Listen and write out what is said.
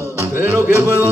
Pero ¿qué puedo